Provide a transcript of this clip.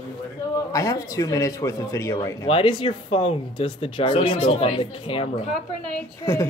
I have 2 minutes worth of video right now. Why does your phone does the gyroscope on the camera? Copper nitrate.